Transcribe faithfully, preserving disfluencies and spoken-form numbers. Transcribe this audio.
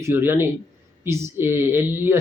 Yani biz e, elli.